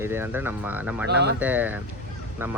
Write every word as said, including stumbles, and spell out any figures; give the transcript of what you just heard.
ಇದೇನಂದರೆ ನಮ್ಮ ನಮ್ಮ ಅಣ್ಣ ಮತ್ತು ನಮ್ಮ.